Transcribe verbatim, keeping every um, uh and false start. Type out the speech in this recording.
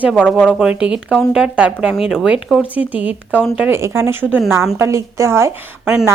বড় বড় করে টিকিট কাউন্টার। তারপরে আমি ওয়েট করছি টিকিট কাউন্টারে। এখানে শুধু নামটা লিখতে হয়, মানে।